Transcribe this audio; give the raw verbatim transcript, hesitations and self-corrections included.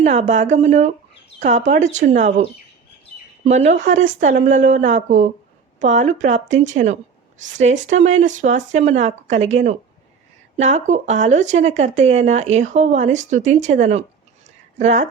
నా భాగమును కాపాడుచున్నావు. మనోహర స్థలములలో నాకు పాలు ప్రాప్తించెను. శ్రేష్టమైన స్వాస్థ్యము నాకు కలిగెను. నాకు ఆలోచనకర్త అయిన యెహోవాని స్తుతించెదను. రాత్రి.